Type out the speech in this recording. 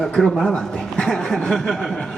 그런 말 하면 안 돼.